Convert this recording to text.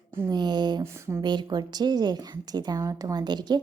বের করছে, দেখাচ্ছি তোমাদেরকে।